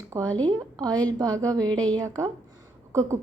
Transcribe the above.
Oil బాగా వేడయ్యాక ఒక.